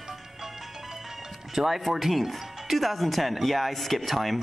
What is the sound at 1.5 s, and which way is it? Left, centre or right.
Speech, centre.